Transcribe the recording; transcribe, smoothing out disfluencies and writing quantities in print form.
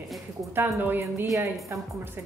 Ejecutando hoy en día y estamos comercializando.